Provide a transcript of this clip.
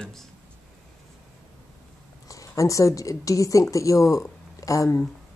And so do you think that you're